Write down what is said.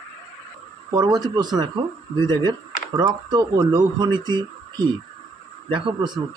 পরবর্তী প্রশ্ন দেখো 2 দাগের, রক্ত ও লৌহ নীতি কি? দেখো প্রশ্ন।